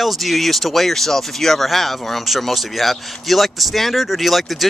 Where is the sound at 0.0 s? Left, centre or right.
Centre.